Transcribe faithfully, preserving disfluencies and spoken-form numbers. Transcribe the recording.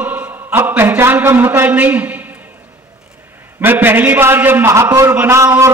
अब पहचान का मोहताज नहीं है। मैं पहली बार जब महापौर बना और।